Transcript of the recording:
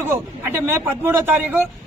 అంటే మే 13వ తారీఖు.